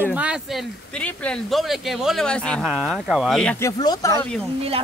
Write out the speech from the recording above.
Más el triple, el doble que vos le va a decir. Ajá, cabal. Y ella que flota, viejo. Ni la